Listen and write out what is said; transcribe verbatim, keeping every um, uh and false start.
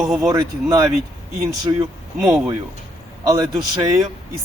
Говорить навіть іншою мовою, але душею і.